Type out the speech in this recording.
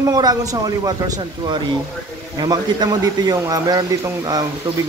Mga Uragon sa Holy Water Sanctuary, makikita mo dito yung meron ditong tubig.